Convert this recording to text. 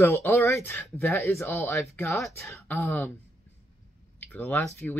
So, all right, that is all I've got. For the last few